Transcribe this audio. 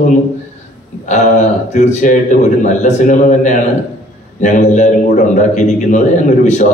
തോന്നുന്നു. തീർച്ചയായിട്ടും ഒരു നല്ല സിനിമ തന്നെയാണ് ഞങ്ങളെല്ലാവരും കൂടെ ഉണ്ടാക്കിയിരിക്കുന്നത് എന്നൊരു വിശ്വാസം.